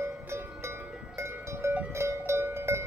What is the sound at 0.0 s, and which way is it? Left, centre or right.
Music, right.